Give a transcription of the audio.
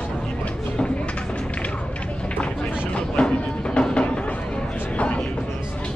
E-bikes. If they showed up like they did the